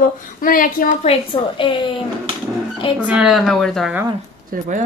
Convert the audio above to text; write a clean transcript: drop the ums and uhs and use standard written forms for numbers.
Bueno, y aquí hemos puesto ¿Por qué no le das la vuelta a la cámara? ¿Se le puede dar?